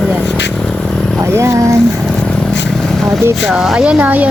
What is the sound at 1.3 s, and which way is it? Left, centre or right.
Speech, right.